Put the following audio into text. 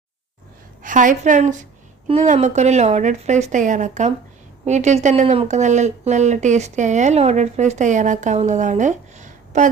Hi friends, ഇന്ന് നമുക്കൊരു loaded fries തയ്യാറാക്കാം. വീട്ടിൽ തന്നെ നമുക്ക് നല്ല നല്ല ടേസ്റ്റിയായ ലോഡഡ് ഫ്രൈസ് തയ്യാറാക്കാവുന്നതാണ്. അപ്പോൾ